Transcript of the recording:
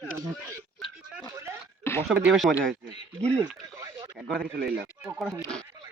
বসবে দিয়ে বেশ মজা হয়েছে। গিলি। এক ঘন্টা থেকে চলে এলাম।